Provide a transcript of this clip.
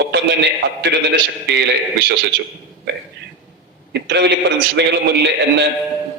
ഒപ്പം തന്നെ അത്യുന്നതന്റെ ശക്തിയിൽ വിശ്വസിച്ചു. ഇത്ര വലിയ പ്രതിസന്ധികൾ മുന്നിൽ എന്നെ.